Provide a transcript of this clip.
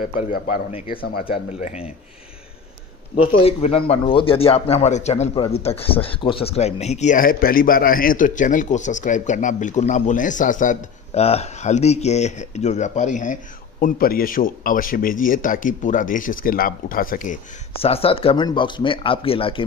पर व्यापार होने के समाचार मिल रहे हैं। दोस्तों, एक विनम्र अनुरोध, यदि आपने हमारे चैनल पर अभी तक को सब्सक्राइब नहीं किया है, पहली बार आए हैं तो चैनल को सब्सक्राइब करना बिल्कुल ना भूलें। साथ साथ हल्दी के जो व्यापारी हैं उन पर यह शो अवश्य भेजिए ताकि पूरा देश इसके लाभ उठा सके। साथ साथ कमेंट बॉक्स में आपके इलाके।